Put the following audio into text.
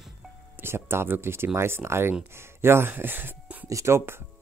Ich habe da wirklich die meisten Algen. Ja, ich glaube,